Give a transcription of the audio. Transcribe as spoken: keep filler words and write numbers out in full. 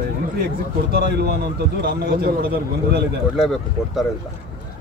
Entry exit ಕೊಡ್ತಾರಾ ಇಲ್ವಾ ಅನ್ನೋಂಥದ್ದು ರಾಮನಗರ ಚನ್ನಪಟ್ಟಣದವ್ರಿಗೆ ಗೊಂದಲದಲ್ಲಿದೆ. ಕೊಡಲೇಬೇಕು, ಕೊಡ್ತಾರೆ ಅಂತ.